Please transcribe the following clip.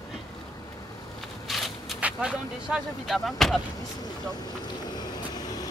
Pardon, décharge vite avant que la pluie ne tombe.